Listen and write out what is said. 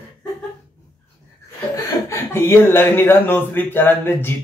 ये लग नहीं रहा no sleep challenge में जीत।